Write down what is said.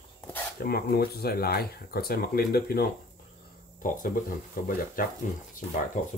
ຈະມັກນົວຈະໃສ່ຫຼາຍ ຂ້ອຍໃສ່ໝາກເລັ່ນເດີພີ່ນ້ອງ ຖອກໃສ່ເບິດຫັ້ນ ຂ້ອຍບໍ່ຢາກຈັບ ສະບາຍ ຖອກໃສ່.